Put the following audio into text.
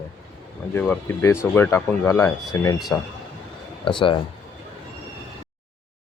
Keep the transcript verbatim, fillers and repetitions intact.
म्हणजे वरती बेस वगैरे टाकून झाला आहे सिमेंटचा, असं आहे.